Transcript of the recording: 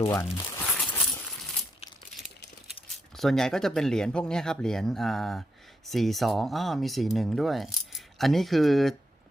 ส่วนใหญ่ก็จะเป็นเหรียญพวกนี้ครับ เหรียญ42อ๋อมี41ด้วย อันนี้คือ